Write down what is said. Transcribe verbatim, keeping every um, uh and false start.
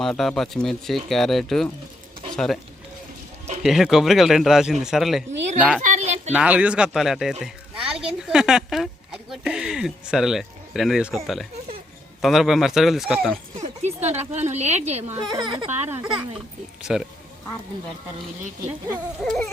టమాటా, పచ్చిమిర్చి, క్యారెట్. సరే, ఏ కొబ్బరికాయలు రెండు రాసింది. సరేలే, నా- నాలుగు తీసుకొస్తాలే అటైతే. నాలుగెందుకు? అది కొట్టి. సరేలే, రెండు తీసుకొస్తాలే. తొందరగా పోయి మరి సరుకులు తీసుకొస్తాను. తీసుకొని రా, నువ్వు లేట్ చేయ, మా పారం టైం అయింది. సరే. ప్రార్థన పెడతారు, మీరు లేట్.